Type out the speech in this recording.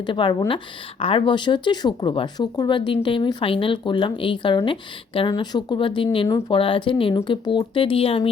যেতে পারবো না। আর বসে হচ্ছে শুক্রবার। শুক্রবার দিনটাই আমি ফাইনাল করলাম এই কারণে, কেননা শুক্রবার দিন নেনুর পড়া আছে, নেনুকে পড়তে দিয়ে আমি।